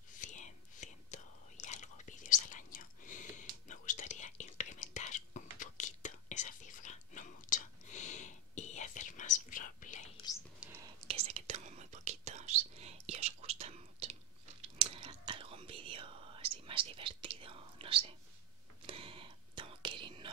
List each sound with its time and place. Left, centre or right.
0.1 s whispering: left
10.6 s whispering: centre
11.1 s whispering: right